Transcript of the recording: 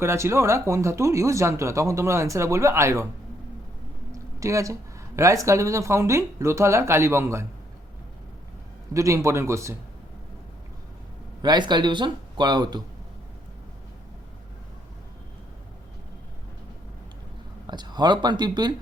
লোকেরা ছিল ওরা কোন ধাতুর ইউজ জানতো না, তখন তোমরা অ্যান্সারটা বলবে আয়রন। ঠিক আছে। Rice cultivation found in Lothal R Kalibangan, দুটো important question. Rice cultivation করা হতো। আচ্ছা, হরপ্পান পিপল।